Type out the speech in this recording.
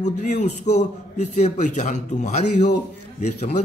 बुद्धि उसको जिससे पहचान तुम्हारी हो। ले समझ।